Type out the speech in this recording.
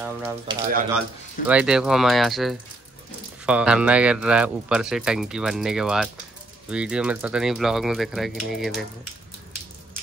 राम राम। भाई देखो हमारे यहाँ से झरना गिर रहा है ऊपर से टंकी बनने के बाद। वीडियो में पता नहीं ब्लॉग में दिख रहा है कि नहीं, ये देखो।